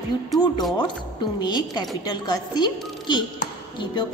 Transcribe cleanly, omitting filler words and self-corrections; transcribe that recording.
You two dots to make capital cursive K. Keep your